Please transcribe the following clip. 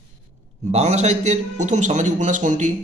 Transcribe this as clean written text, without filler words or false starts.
বাংলা সাহিত্যের প্রথম সামাজিক উপন্যাস কোনটি?